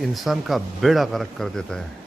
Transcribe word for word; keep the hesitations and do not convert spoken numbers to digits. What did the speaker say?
इंसान का बेड़ा गर्क कर देता है।